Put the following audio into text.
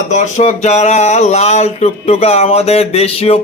দর্শক যারা লাল টুকটুকা আমাদের দেশীয়।